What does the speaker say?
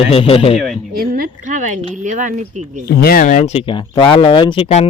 એમ નથી ખાવાની, લેવા નથી ગઈ. હે વંશિકા, તો હાલો વંશિકા.